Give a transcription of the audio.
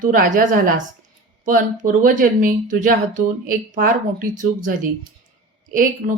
तू राजा झालास, पण पूर्वजन्मी तुझ्या हातून एक फार मोठी चूक झाली. एक.